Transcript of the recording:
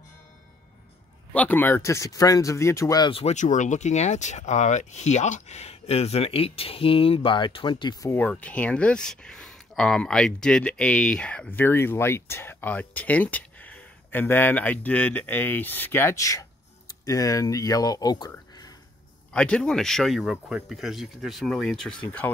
Welcome, my artistic friends of the interwebs. What you are looking at here is an 18 by 24 canvas. I did a very light tint, and then I did a sketch in yellow ochre. I did want to show you real quick because there's some really interesting colors.